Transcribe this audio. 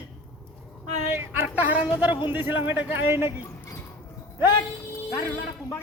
আরেকটা হারামজাদার ফোন দিয়েছিলাম, এটাকে এই নাকি? এক গাড়ি। কুম্বা।